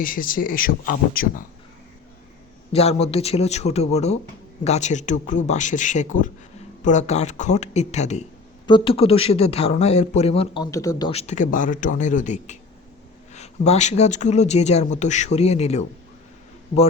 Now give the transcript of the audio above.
এসেছে এসব আবর্জনা, যার মধ্যে ছিল ছোট বড় গাছের টুকরো, বাঁশের শেকড়, পোড়া কাঠখড় ইত্যাদি। প্রত্যক্ষদর্শীদের ধারণা, এর পরিমাণ অন্তত 10 থেকে 12 টনের অধিক। বাঁশ গাছগুলো যে যার মতো সরিয়ে নিলেও।